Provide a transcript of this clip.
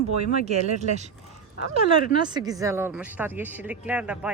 Boyuma gelirler. Ablaları nasıl güzel olmuşlar yeşilliklerle.